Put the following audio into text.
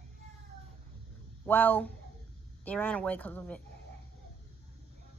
Well, they ran away because of it.